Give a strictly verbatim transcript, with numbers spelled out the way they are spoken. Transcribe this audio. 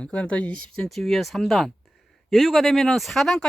그 다음에 다시 이십 센티미터 위에 삼 단. 여유가 되면은 사 단까지.